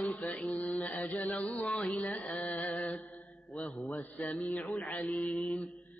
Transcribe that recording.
فإن أجل الله لآت وهو السميع العليم.